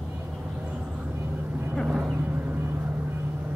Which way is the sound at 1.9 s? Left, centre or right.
Centre.